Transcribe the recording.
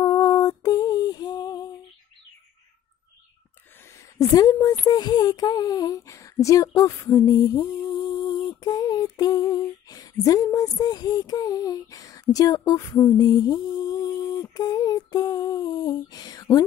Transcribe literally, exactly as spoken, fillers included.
होती है। जुल्म सह कर जो उफ नहीं करते, जुल्म सह कर जो उफ नहीं करते, उन।